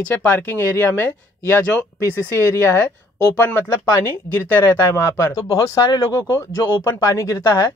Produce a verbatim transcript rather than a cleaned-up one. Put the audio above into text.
नीचे parking area में या जो P C C area है, ओपन मतलब पानी गिरते रहता है वहां पर। तो बहुत सारे लोगों को जो ओपन पानी गिरता है।